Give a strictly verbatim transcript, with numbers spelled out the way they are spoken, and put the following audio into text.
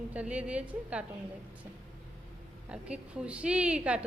চালিয়ে দিয়েছি, কার্টুন দেখছে। আর কি খুশি কার্টুন।